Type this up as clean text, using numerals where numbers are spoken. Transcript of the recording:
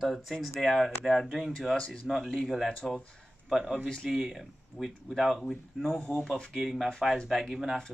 The things they are doing to us is not legal at all. But obviously, with no hope of getting my files back, even after.